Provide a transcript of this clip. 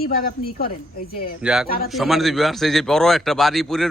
কিভাবে আপনি করেন ওই যে যাক, সম্মানিত ভিউয়ার্স, এই যে বড় একটা বাড়ি পুরের।